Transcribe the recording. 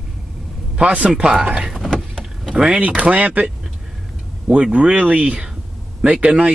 Possum pie. Granny Clampett would really make a nice